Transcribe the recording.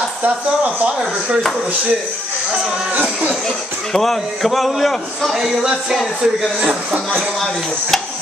That's not on fire, but Curry's full of shit. Come on, come on, Julio. Hey, you're left-handed, so you're gonna miss. I'm not gonna lie to you.